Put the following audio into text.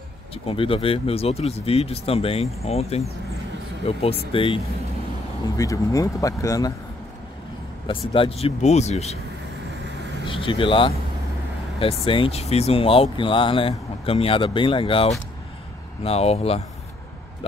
Te convido a ver meus outros vídeos também. Ontem eu postei um vídeo muito bacana da cidade de Búzios. Estive lá recente, fiz um walking lá, né? Uma caminhada bem legal na orla da